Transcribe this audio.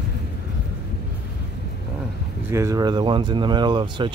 These guys are the ones in the middle of searching.